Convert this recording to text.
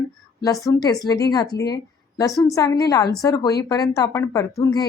लसूण ठेचलेली घातली आहे. लसूण चांगली लालसर होईपर्यंत आपण परतून घ्यायची.